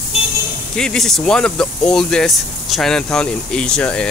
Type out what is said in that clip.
Okay, this is one of the oldest Chinatown in Asia.